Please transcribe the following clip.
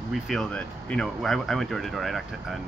We feel that, you know, I went door to door. I knocked on